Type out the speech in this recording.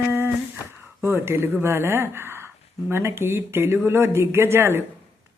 ఓ తెలుగు బాల, మనకి తెలుగులో దిగ్గజాలు.